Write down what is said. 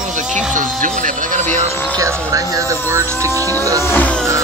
Keeps us doing it, but I gotta be honest with you, Castle, when I hear the words tequila,